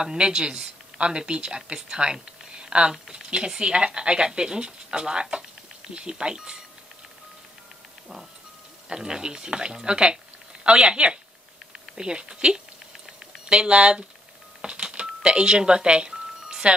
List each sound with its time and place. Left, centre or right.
0.0 s speech: centre
8.8 s speech: centre
14.6 s music: centre